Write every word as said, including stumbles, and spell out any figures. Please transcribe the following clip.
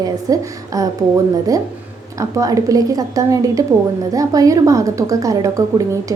Gas പോകുന്നത്. അപ്പോൾ അടുപ്പിലേക്ക് കത്താൻ വേണ്ടിയിട്ട് പോകുന്നത്. അപ്പോൾ ഈ ഒരു ഭാഗത്തൊക്കെ കരടൊക്കെ കുടുങ്ങിയിട്ട്.